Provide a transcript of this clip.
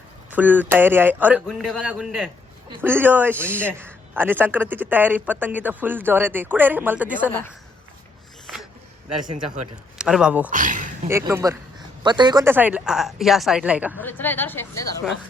फुल तयारी आहे. अरे. गुंडे बघा, गुंडे. फुल जोश. गुंडे. आणि संक्रांतीची तयारी, पतंगी तर फुल जोरात आहे. कुठे रे? मला तर दिसेना. दर्शनचा फोटो. अरे बाबू, एक नंबर. पतंगी कोणत्या साईडला? ह्या साईडला आहे का?